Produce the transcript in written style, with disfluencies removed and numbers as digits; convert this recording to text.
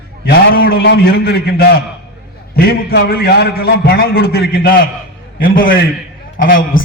யாரோடெல்லாம் இருந்திருக்கின்றார், திமுகவில் யாருக்கெல்லாம் பணம் கொடுத்திருக்கின்றார் என்பதை. அதாவது.